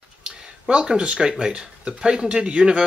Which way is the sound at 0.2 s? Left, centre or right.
Right.